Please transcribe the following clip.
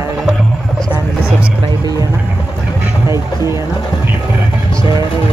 എല്ലാവരും channel subscribe ചെയ്യണം, like ചെയ്യണം, ഷെയർ ചെയ്യണം.